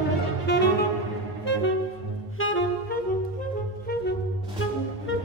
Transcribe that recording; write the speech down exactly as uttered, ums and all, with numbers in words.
(no speech)